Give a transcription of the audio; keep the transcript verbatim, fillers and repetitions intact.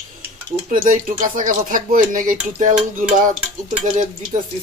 উপরে দিয়ে একটু কাঁচা কাঁচা থাকবো, এর নাকি একটু তেলগুলা উপরে দিয়ে দিতেছি।